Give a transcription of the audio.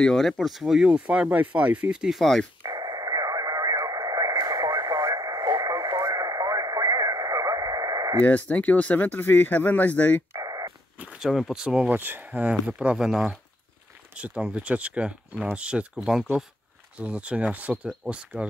Reports for you 5 by 5, 55. Yeah, hi Mario. Thank you for 5-5. Also 5 and 5 for you. Over. Yes, thank you. 733. Have a nice day. Chciałem podsumować wyprawę na, czy tam wycieczkę na szczyt Kubankow z oznaczenia Sote Oscar.